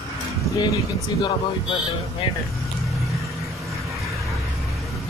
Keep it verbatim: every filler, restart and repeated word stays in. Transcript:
Here you can see the Rabhavi Viaduct.